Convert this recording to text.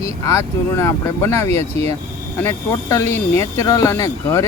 આ ચૂર્ણ આપણે બનાવીએ છીએ અને ટોટલી નેચરલ અને ઘરે.